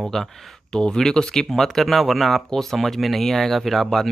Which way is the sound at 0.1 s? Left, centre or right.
Centre.